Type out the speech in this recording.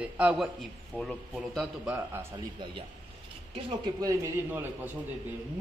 De agua y por lo tanto va a salir de allá. ¿Qué es lo que puede medir, no, la ecuación de Bernoulli?